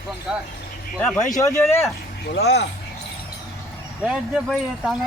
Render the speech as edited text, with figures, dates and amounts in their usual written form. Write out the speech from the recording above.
એ ભાઈ, શું છે રે? બોલો. લે ભાઈ, તને.